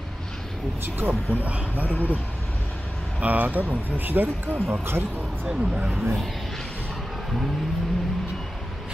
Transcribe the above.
こっち側もこの、あ、なるほど。ああ、多分この左側のは仮の線路だよね。